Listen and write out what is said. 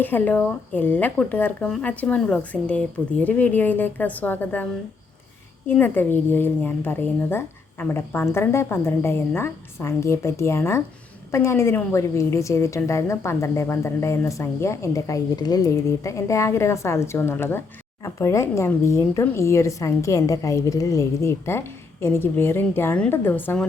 Hello, എല്ലാ കൂട്ടുകാർക്കും അച്ചുമോൻ വ്ളോഗ്സിന്റെ പുതിയൊരു വീഡിയോയിലേക്ക് സ്വാഗതം. ഇന്നത്തെ വീഡിയോയിൽ ഞാൻ പറയുന്നത് നമ്മുടെ 12 12 എന്ന സംഖ്യയെ പറ്റിയാണ്. അപ്പം ഞാനിതിനു മുമ്പ് ഒരു വീഡിയോ ചെയ്തിട്ടുണ്ടായിരുന്നു, 12 12 എന്ന സംഖ്യ എന്റെ കൈവിരലിൽ എഴുതിയിട്ട് എന്റെ ആഗ്രഹം സാധിച്ചു എന്നുള്ളത്. അപ്പോൾ ഞാൻ വീണ്ടും ഈ ഒരു സംഖ്യ എന്റെ കൈവിരലിൽ എഴുതിയിട്ട് എനിക്ക് വെറും 2 ദിവസം കൊണ്ട്.